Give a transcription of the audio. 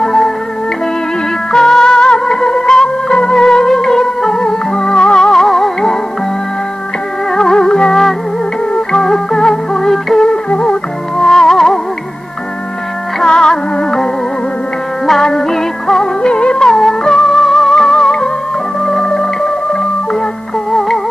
如今各居中堂，强忍创伤配添苦痛，残梅难遇狂雨无光，一个。